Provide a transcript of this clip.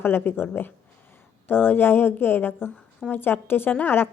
লাফালাফি করবে। তো যাই হোক, এই দেখো আমার চারটে ছানা আর।